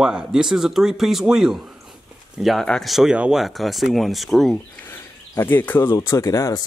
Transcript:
Why? This is a three-piece wheel. Y'all, I can show y'all why, cause I see one screw. I get Cuzzo took it out or